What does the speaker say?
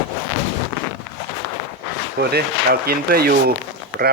พูดดิ เรากินเพื่ออยู่